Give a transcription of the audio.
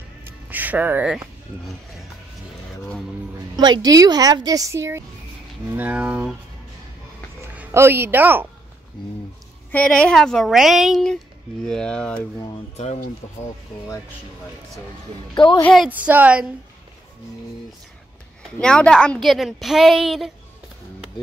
Sure. Okay. Yeah, Roman Reigns. Wait, do you have this series? No. Oh, you don't? Mm. Hey, they have a ring? Yeah, I want the whole collection, like, so it's gonna Go ahead, son. Yes. Now that I'm getting paid. And